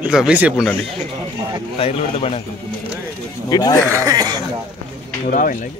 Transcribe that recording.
ఇట్లా వీసేపు ఉండండి. టైర్లు పెడితే బండి.